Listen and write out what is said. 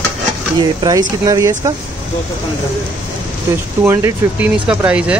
ये प्राइस कितना भी है इसका? 215। तो 215 इसका प्राइस है।